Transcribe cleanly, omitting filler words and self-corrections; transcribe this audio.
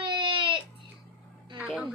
It.